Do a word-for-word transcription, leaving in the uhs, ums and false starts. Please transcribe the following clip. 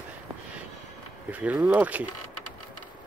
If you're lucky.